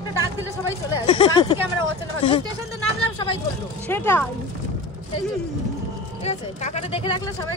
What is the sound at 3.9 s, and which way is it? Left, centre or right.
Speech, centre.